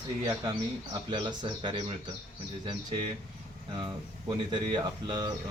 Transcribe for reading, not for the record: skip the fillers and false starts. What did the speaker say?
या कामी आपल्याला सहकार्य मिळतं. म्हणजे ज्यांचे कोणीतरी आपलं.